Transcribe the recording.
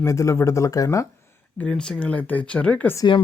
నిధుల విడుదలకైనా green signal అయితే ఇచ్చారు. ఇక సీఎం.